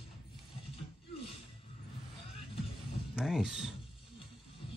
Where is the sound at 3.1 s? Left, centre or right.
Centre.